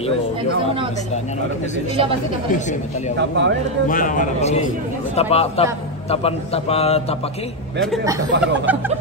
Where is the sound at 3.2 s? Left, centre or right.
Right.